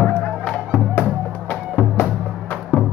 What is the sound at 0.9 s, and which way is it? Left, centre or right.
Music, left.